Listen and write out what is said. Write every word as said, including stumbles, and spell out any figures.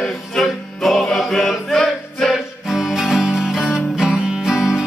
Sechzig, noch für sechzig.